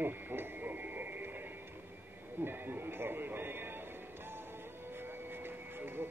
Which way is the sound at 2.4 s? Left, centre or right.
Right.